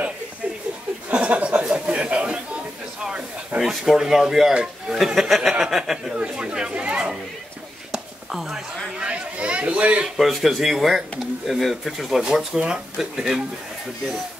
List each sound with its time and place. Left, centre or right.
1.1 s speech: right
3.6 s speech: centre
6.1 s a man's voice: centre
7.9 s a sound: centre
9.0 s a man's voice: right
10.1 s speech: centre
12.2 s speech: centre